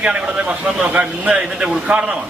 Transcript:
ഇവിടുത്തെ ഭക്ഷണം നോക്കാം. ഇന്ന് ഇതിന്റെ ഉദ്ഘാടനമാണ്.